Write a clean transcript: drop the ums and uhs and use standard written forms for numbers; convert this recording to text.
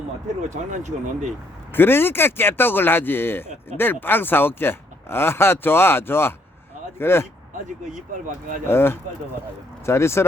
막 데리고 장난치고 논대. 그러니까 깨똑을 하지. 내일 빵 사올게. 아, 좋아, 좋아. 아직 그래. 아직 그 이빨 바꿔가지고 이빨 더 봐라요. 잘 있어라.